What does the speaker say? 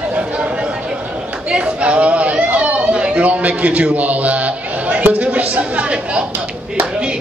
This fucking oh my We don't make you do all that. But then we